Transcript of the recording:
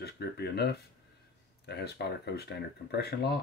Just grippy enough. That has Spyderco standard compression lock.